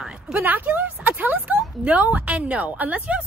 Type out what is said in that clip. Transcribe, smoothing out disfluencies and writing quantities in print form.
Binoculars? A telescope? No and no. Unless you have